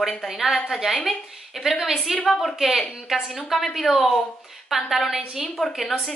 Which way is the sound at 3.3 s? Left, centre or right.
Centre.